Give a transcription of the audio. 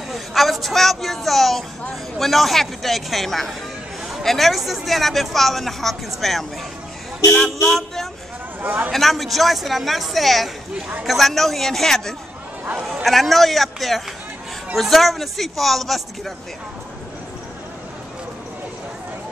I was 12 years old when No Happy Day came out. And ever since then, I've been following the Hawkins family. And I love them, and I'm rejoicing. I'm not sad, because I know he in heaven. And I know he up there reserving a seat for all of us to get up there.